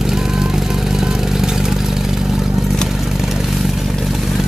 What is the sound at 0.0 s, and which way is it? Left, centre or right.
Vehicle, centre.